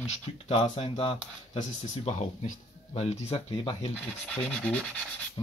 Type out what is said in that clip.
Stück da sein da. Das ist es überhaupt nicht, weil dieser Kleber hält extrem gut.